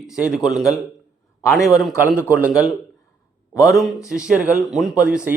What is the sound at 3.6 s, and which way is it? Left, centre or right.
A man's voice, centre.